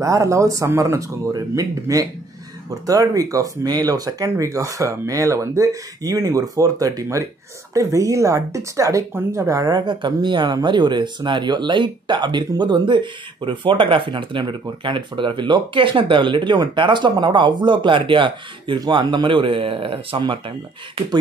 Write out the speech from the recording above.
வேறு லெவல் சம்மர்னு வச்சுக்கோங்க. ஒரு மிட் மே, ஒரு third week off மேல, ஒரு second week off மேல வந்து ஈவினிங் ஒரு 4:30 மாதிரி அப்படியே வெயில் அடிச்சுட்டு அப்படியே கொஞ்சம் அப்படியே அழகாக கம்மியான மாதிரி ஒரு சினாரியோ லைட்டாக அப்படி இருக்கும்போது வந்து ஒரு ஃபோட்டோகிராஃபி நடத்தினே அப்படி இருக்கும். ஒரு கேண்டிட் ஃபோட்டோகிராஃபி, லொக்கேஷனே தேவையில்லை, லிட்டரலி உங்கள் டெரஸில் பண்ணால் கூட அவ்வளோ கிளாரிட்டியாக இருக்கும். அந்த மாதிரி ஒரு சம்மர் டைமில் இப்போ.